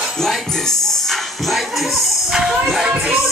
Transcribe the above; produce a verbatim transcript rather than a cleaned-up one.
Like this, like this, like this.